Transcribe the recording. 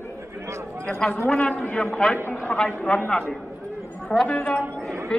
Der Personen hier im Kreuzungsbereich Sonnenallee. Vorbilder.